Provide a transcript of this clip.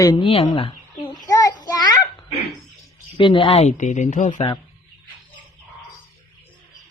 เล่นอิหยังล่ะ โทรศัพท์ เป็นไอ้ติเล่นโทรศัพท์